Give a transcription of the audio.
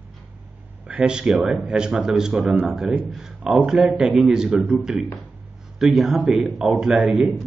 Hash किया हुआ है, हैश मतलब इसको रन ना करे। Outlier tagging is equal to true, तो यहाँ पे आउटलायर ये।